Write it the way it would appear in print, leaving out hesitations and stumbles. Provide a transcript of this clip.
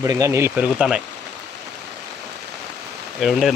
ఇప్పుడు ఇంకా నీళ్ళు పెరుగుతున్నాయి. ఇక్కడ ఉండేది.